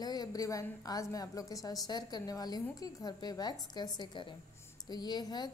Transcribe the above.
Hello everyone, आज मैं आप लोग के साथ शेयर करने वाली हूँ कि घर पे वैक्स कैसे करें। तो ये है।